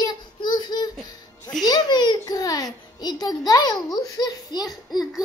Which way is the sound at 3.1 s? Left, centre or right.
Left.